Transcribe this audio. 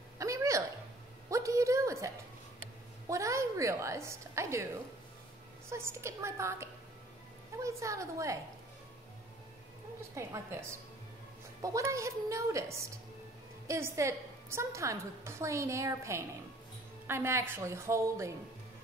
I mean, really, what do you do with it? What I realized I do is I stick it in my pocket. That way it's out of the way. I just paint like this. But what I have noticed is that sometimes with plein air painting, I'm actually holding